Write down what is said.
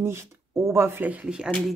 Nicht oberflächlich an die